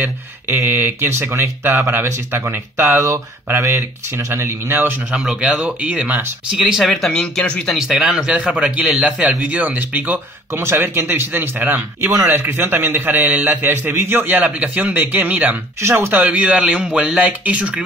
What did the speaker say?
Quién se conecta, para ver si está conectado, para ver si nos han eliminado, si nos han bloqueado y demás. Si queréis saber también quién nos visita en Instagram, os voy a dejar por aquí el enlace al vídeo donde explico cómo saber quién te visita en Instagram. Y bueno, en la descripción también dejaré el enlace a este vídeo y a la aplicación de Que Miran. Si os ha gustado el vídeo, darle un buen like y suscribiros.